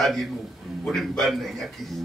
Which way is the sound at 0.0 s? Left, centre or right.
Centre.